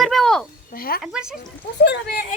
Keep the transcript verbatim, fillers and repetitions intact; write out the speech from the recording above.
করবে ও। হ্যাঁ। একবার শেষ। প্রচুর হবে।